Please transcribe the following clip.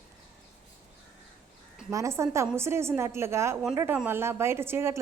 మనసంతా ముసిరేసినట్లుగా ఉండటం వల్ల బయట చీకట్లు.